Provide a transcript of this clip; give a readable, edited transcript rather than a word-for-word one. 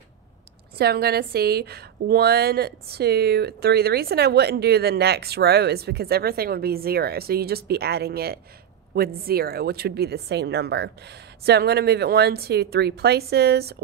So I'm going to see 1, 2, 3. The reason I wouldn't do the next row is because everything would be 0. So you'd just be adding it with 0, which would be the same number. So I'm going to move it 1, 2, 3 places.